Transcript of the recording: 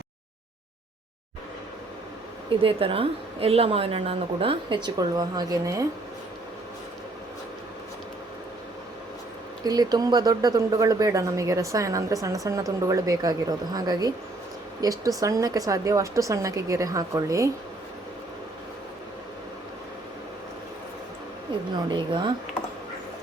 ಇದೇ ಥರ ಎಲ್ಲ ಮಾವಿನ ಹಣ್ಣನ್ನು ಕೂಡ ಹೆಚ್ಚಿಕೊಳ್ಳುವ ಹಾಗೆಯೇ. ಇಲ್ಲಿ ತುಂಬ ದೊಡ್ಡ ತುಂಡುಗಳು ಬೇಡ ನಮಗೆ, ರಸಾಯನ ಅಂದರೆ ಸಣ್ಣ ಸಣ್ಣ ತುಂಡುಗಳು ಬೇಕಾಗಿರೋದು. ಹಾಗಾಗಿ ಎಷ್ಟು ಸಣ್ಣಕ್ಕೆ ಸಾಧ್ಯವೋ ಅಷ್ಟು ಸಣ್ಣಕ್ಕೆ ಗೆರೆ ಹಾಕ್ಕೊಳ್ಳಿ. ಇದು ನೋಡಿ ಈಗ.